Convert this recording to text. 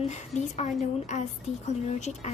These are known as the cholinergic.